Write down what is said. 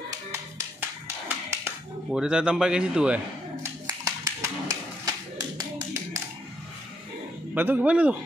Oh, dia tak tampai kat situ eh. Lepas tu ke mana tu?